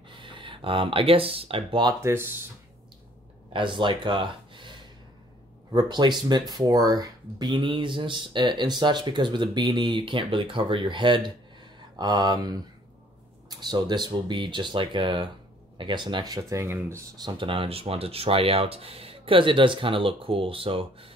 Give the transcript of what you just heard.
I guess I bought this as like a replacement for beanies and such, because with a beanie you can't really cover your head. So this will be just like a, I guess, an extra thing and something I just wanted to try out because it does kind of look cool. So.